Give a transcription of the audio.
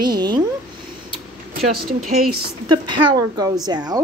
Being, just in case the power goes out.